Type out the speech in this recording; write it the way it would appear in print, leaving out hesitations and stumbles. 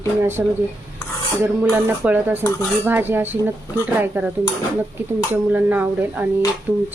तुम्ही अशा म्हणजे जर मुलांना पळत असेल तर ही भाजी अशी नक्की ट्राय करा तुम्ही, नक्की तुमच्या मुलांना आवडेल आणि तुमच्या.